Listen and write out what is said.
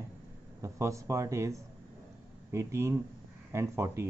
The first part is 18 and 48.